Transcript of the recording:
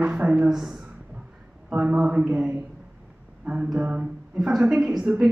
Famous by Marvin Gaye. And in fact, I think it's the big